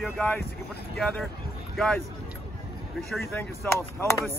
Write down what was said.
Guys, you can put it together. Guys, make sure you thank yourselves. Hell of a